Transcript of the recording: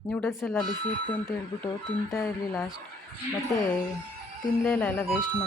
Noodles ಎಲ್ಲ ಬಿಸಿ ಇತ್ತು ಅಂತ ಹೇಳ್ಬಿಟ್ಟು ತಿಂತಾ ಇರಲಿಲ್ಲ ಅಷ್ಟು, ಮತ್ತು ತಿನ್ನಲೇ ಇಲ್ಲ, ಎಲ್ಲ ವೇಸ್ಟ್.